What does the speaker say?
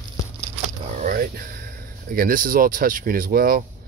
All right. Again, this is all touchscreen as well.